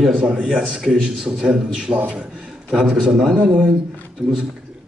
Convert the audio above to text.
Hier sage, jetzt gehe ich ins Hotel und schlafe. Da hat er gesagt, nein, nein, nein, du musst.